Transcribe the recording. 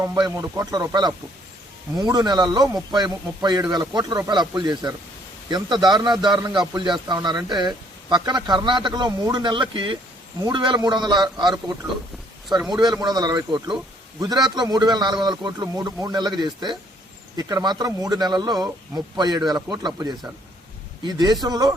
93 కోట్ల రూపాయల అప్పు. 3 నెలల్లో 37,000 కోట్ల రూపాయలు అప్పులు చేశారు. ఎంత దారుణంగా అప్పులు చేస్తా ఉన్నారంటే, పక్కన కర్ణాటకలో 3 నెలలకి 3,306 కోట్లు, సారీ 3,360 కోట్లు, గుజరాత్లో 3,400 కోట్లు 3 నెలలకు చేస్తే, ఇక్కడ మాత్రం 3 నెలల్లో 37,000 కోట్లు అప్పు చేశారు. ఈ దేశంలో.